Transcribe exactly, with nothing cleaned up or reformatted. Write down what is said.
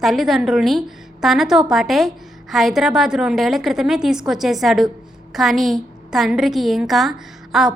తల్లిదండ్రుల్ని తనతో పాటే హైదరాబాద్ రెండేళ్ల క్రితమే తీసుకొచ్చేశాడు. కానీ తండ్రికి ఇంకా ఆ.